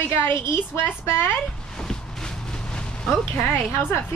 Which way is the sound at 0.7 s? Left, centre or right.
Left.